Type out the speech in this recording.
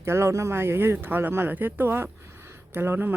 Cov laus no mas yuav yog yus thov lawv mas lawv thiaj tuaj. Cov laus no mas.